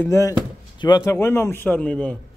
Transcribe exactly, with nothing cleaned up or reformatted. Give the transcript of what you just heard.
De civata koymamışlar mı bu?